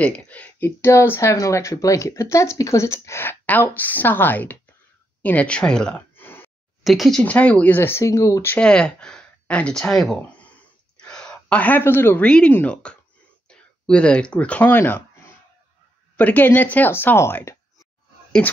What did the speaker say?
It does have an electric blanket, but that's because it's outside in a trailer. The kitchen table is a single chair and a table. I have a little reading nook with a recliner, but again, that's outside. It's